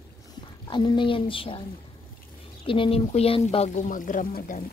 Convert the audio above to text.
Ano na yan siya? Tinanim ko yan bago mag-Ramadan.